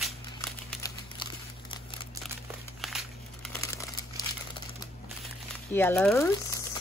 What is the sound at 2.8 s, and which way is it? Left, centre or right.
Crumpling, centre.